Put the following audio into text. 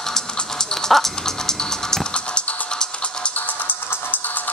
あ。